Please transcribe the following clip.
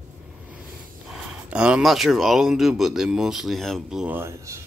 I'm not sure if all of them do, but they mostly have blue eyes.